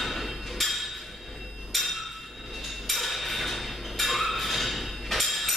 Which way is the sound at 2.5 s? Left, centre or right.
Centre.